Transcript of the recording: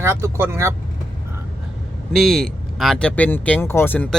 ครับทุกคนครับ นี่อาจจะเป็นแก๊งคอลเซ็นเตอร์